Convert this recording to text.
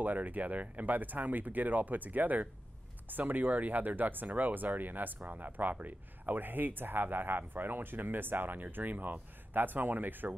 Letter together. And by the time we get it all put together, somebody who already had their ducks in a row is already in escrow on that property. I would hate to have that happen for you. I don't want you to miss out on your dream home. That's why I want to make sure.